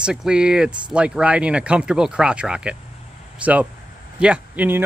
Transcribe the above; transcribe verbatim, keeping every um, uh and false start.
Basically, it's like riding a comfortable crotch rocket. So, yeah, and you know.